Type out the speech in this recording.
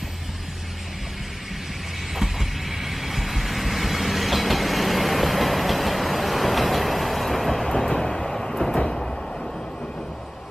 (no speech)